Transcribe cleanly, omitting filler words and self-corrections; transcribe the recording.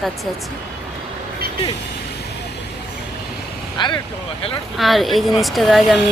কাছে আছে। আর এই জিনিসটা গাছ আমি।